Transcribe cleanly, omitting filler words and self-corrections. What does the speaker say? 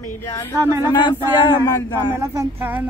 Pamela Demasiada Santana. maldad. Pamela Santana.